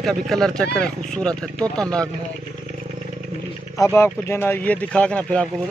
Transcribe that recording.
का भी colour check करें, खूबसूरत है, तोता नाक मुँह। अब आपको जो है ना ये दिखा के ना फिर आपको।